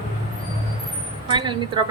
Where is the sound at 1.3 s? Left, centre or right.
Centre.